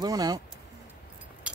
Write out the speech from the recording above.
One out.